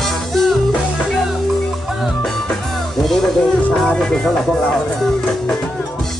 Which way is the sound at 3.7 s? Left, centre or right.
Centre.